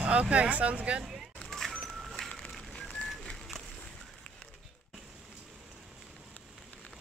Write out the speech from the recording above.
Okay, sounds good.